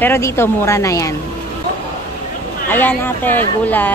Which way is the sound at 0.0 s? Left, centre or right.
Centre.